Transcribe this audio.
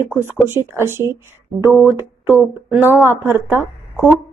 खुसखुशीत अशी दूध तूप न वापरता खूप.